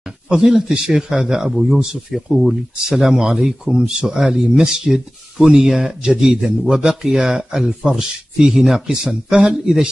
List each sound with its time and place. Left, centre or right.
0.0 s speech: centre
1.5 s speech: centre
1.8 s speech: centre